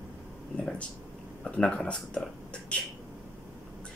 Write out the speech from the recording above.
こんな感じ。あと何か話すことあるっけ。